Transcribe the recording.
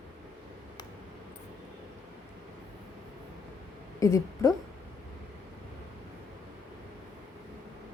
ఇది ఇప్పుడు.